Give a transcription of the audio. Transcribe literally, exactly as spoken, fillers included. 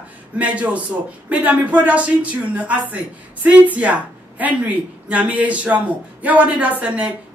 Mɛgye wo so. Meda me production team no ase, Cynthia, Henry, Nyame ehyira mo. Yɛwɔ ne da sɛ nɛ.